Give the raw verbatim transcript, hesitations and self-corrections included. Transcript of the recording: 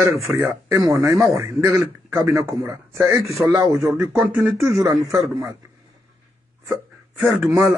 Fria et mon. C'est eux qui sont là aujourd'hui, continuent toujours à nous faire du mal. Faire du mal.